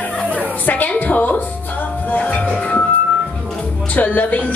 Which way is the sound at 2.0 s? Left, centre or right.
Left.